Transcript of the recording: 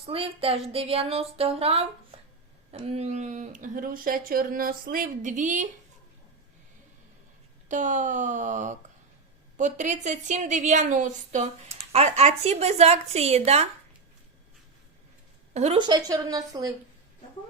Слив теж 90 грам. Груша чорнослив 2. Так. По 37,90. А ці без акції, да? Груша чорнослив.